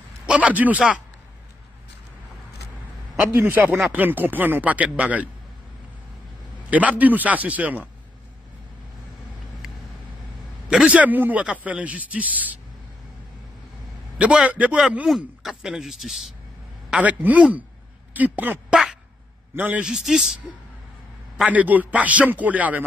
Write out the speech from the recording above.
Mwen m ap di nou sa. M ap di nou sa pou n aprann konprann yon pakèt bagay. E m ap di nou sa sensèman. Depi se moun ou wè k ap fè lenjistis, depi w wè moun k ap fè lenjistis, avèk moun ki pran pa nan lenjistis, pa janm kole avè.